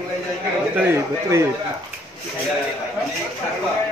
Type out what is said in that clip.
Bateri, bateri.